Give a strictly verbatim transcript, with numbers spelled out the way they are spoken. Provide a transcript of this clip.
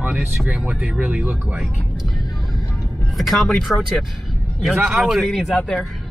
On Instagram what they really look like. The comedy pro tip. Young, young I, I comedians out there.